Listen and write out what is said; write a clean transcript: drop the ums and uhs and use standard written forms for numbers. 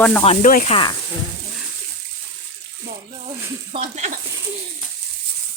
หนอนด้วยค่ะ บอกเลยนอนอ่ะ